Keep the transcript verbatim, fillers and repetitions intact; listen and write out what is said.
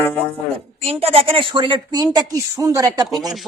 পিনটা দেখেন, শরীরের পিনটা কি সুন্দর একটা পিন।